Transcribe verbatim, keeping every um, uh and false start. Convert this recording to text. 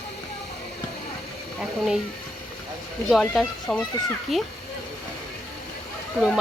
এখন এই জলটা সমস্ত শুকিয়ে পুরো।